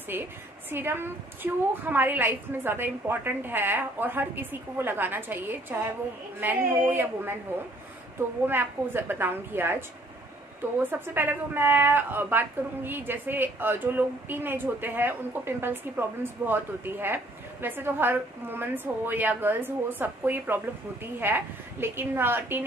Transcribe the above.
से सीरम क्यों हमारी लाइफ में ज़्यादा इम्पॉर्टेंट है और हर किसी को वो लगाना चाहिए, चाहे वो मैन हो या वुमेन हो, तो वो मैं आपको बताऊंगी आज। तो सबसे पहले तो मैं बात करूंगी, जैसे जो लोग टीन एज होते हैं उनको पिंपल्स की प्रॉब्लम्स बहुत होती है। वैसे तो हर वुमेन्स हो या गर्ल्स हो, सबको ये प्रॉब्लम होती है, लेकिन टीन